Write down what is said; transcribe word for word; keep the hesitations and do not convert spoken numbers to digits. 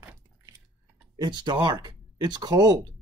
It's dark. It's cold.